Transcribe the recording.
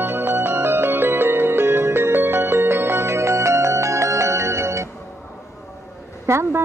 3番。